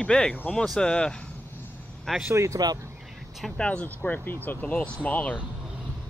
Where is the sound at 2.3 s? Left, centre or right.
Right.